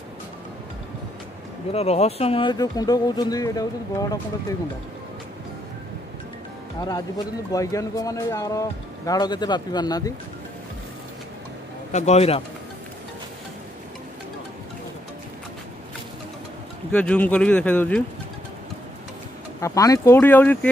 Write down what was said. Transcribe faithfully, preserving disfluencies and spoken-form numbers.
ଯେଉଁଟା ରହସ୍ୟମୟ ଯେଉଁ କୁଣ୍ଡ କହୁଛନ୍ତି, ଏଇଟା ହେଉଛି ବଡ଼ କୁଣ୍ଡ, ସେଇ କୁଣ୍ଡ। ଆର ଆଜି ପର୍ଯ୍ୟନ୍ତ ବୈଜ୍ଞାନିକ ମାନେ ଆର ଗାଢ଼ କେତେ ମାପି ପାରୁନାହାନ୍ତି। ତା ଗହିରା ଟିକେ ଜୁମ୍ କରିକି ଦେଖାଇ ଦେଉଛି। ଆଉ ପାଣି କୋଉଠି ଯାଉଛି?